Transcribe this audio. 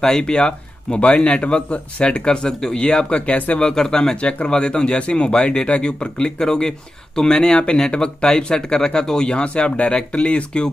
Type या mobile network set कर सकते हो। ये आपका कैसे वर्क करता है मैं चेक करवा देता हूँ। जैसे ही मोबाइल डेटा के ऊपर क्लिक करोगे तो मैंने यहाँ पे network type set कर रखा, तो यहाँ से आप डायरेक्टली इसके